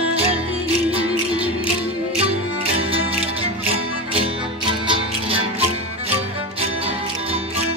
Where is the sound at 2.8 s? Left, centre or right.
Centre.